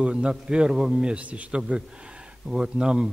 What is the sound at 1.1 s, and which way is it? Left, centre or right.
Speech, right.